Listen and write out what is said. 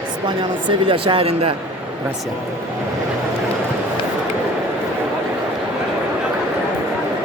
İspaniyanın Sevilla şəhərində Rusiya.